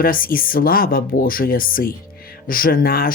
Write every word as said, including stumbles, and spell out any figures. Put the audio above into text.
И слава Божия сый, жена.